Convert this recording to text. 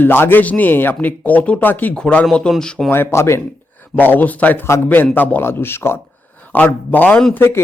Luggage নিয়ে আপনি কতটা কি ঘোরার মতন সময় পাবেন বা অবস্থায় থাকবেন তা বলা দুষ্কর। আর বার্ন থেকে